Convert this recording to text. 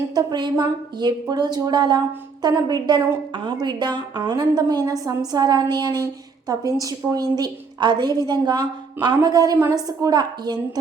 ఎంత ప్రేమ ఎప్పుడూ చూడాలా తన బిడ్డను, ఆ బిడ్డ ఆనందమైన సంసారాన్ని అని తపించిపోయింది. అదేవిధంగా మామగారి మనసు కూడా ఎంత.